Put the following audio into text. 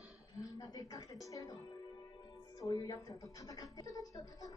みんなでっかくてしてると、そういう奴らと戦って。人たちと戦。